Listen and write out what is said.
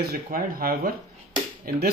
Is required. However, in this